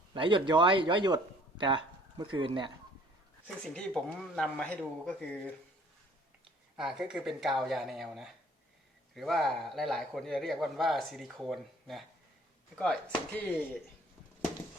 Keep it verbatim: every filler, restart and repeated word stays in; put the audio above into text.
ไหลหยดย้อยย้อยหยดนะเมื่อคืนเนี่ย ซึ่งสิ่งที่ผมนำมาให้ดูก็คือ อ่าก็คือเป็นกาวยาแนวนะ หรือว่าหลาย ๆ คนจะเรียกว่าว่าซิลิโคนนะ แล้วก็สิ่งที่